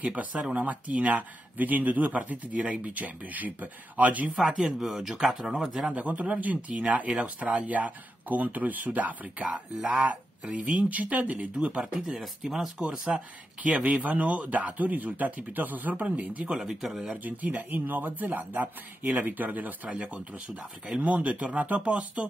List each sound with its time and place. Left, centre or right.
0.0 s a man's voice: right
4.4 s speech: centre
5.9 s a man's voice: right
11.8 s speech: centre
12.7 s a man's voice: centre
16.4 s speech: centre
17.2 s a man's voice: right
21.0 s speech: right